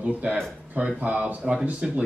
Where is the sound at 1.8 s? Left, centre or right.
Centre.